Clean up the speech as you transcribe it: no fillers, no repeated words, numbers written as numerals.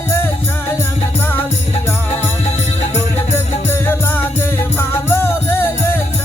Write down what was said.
শ্যাম কালিয়া, তোরে দেখতে লাগে ভালো রে।